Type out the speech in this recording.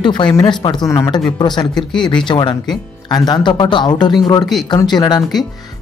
To 5 minutes పడుతుంది అనమాట Wipro సర్కిల్కి reach అవ్వడానికి. అండ్ దాంతోపాటు అవుటర్ రింగ్ రోడ్కి ఇక్కడ నుంచి వెళ్ళడానికి.